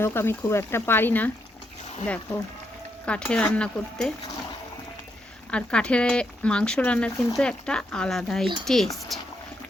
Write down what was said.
হোক, আমি খুব একটা পারি না দেখো কাঠে রান্না করতে। আর কাঠের মাংস রান্নার কিন্তু একটা আলাদাই টেস্ট।